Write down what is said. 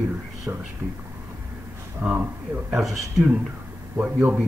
So to speak. As a student, what you'll be